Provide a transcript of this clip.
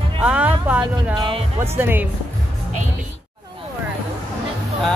Ah, follow now. What's the name? Amy.